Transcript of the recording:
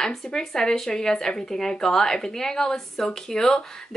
I'm super excited to show you guys everything I got. Everything I got was so cute.